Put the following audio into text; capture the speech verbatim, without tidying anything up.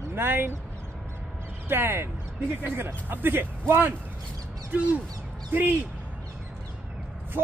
Nine, ten. देखिए कैसे करना। अब देखिए, one two three.